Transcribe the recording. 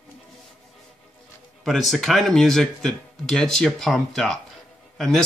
But it's the kind of music that gets you pumped up. And this